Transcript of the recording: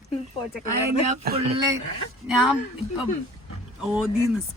ഞാൻ ഫുള്ള് ഞാൻ ഇപ്പം ഓതി.